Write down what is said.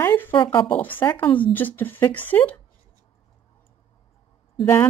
For a couple of seconds just to fix it. Then